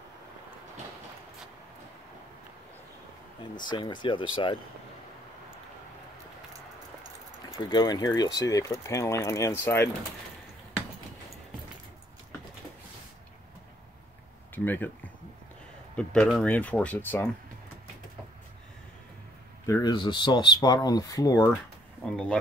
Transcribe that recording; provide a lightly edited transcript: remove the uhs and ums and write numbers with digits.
And the same with the other side. If we go in here, you'll see they put paneling on the inside to make it look better and reinforce it some. There is a soft spot on the floor on the left.